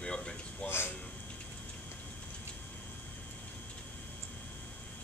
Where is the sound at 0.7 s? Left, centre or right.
Left.